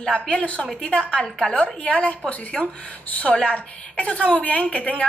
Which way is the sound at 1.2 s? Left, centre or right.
Centre.